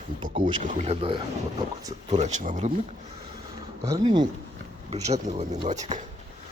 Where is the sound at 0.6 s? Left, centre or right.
Right.